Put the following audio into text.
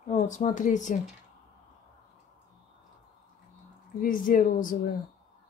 Вот, смотрите. Везде розовые.